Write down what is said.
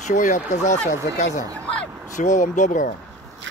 Чего я отказался от заказа. Всего вам доброго.